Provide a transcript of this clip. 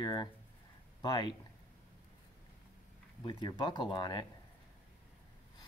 Your bight with your buckle on it.